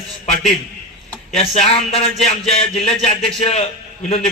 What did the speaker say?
पाटील या 6 आमदारांचे आमच्या जिल्ह्याचे अध्यक्ष विनोद.